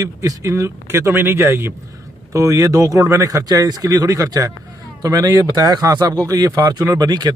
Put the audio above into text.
इन खेतों में नहीं जाएगी। तो ये 2 करोड़ मैंने खर्चा है, इसके लिए थोड़ी खर्चा है। तो मैंने ये बताया खान साहब को कि ये फार्चूनर बनी खेतों।